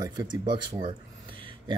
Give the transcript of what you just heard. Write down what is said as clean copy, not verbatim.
Like 50 bucks for.